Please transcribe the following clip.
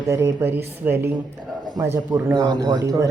वगैरे बरीच स्वेलिंग माझ्या पूर्ण बॉडीवर.